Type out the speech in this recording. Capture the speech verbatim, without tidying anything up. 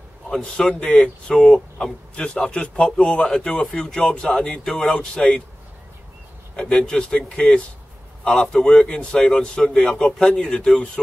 On Sunday, so I'm just I've just popped over to do a few jobs that I need doing outside, and then just in case I'll have to work inside on Sunday. I've got plenty to do, so.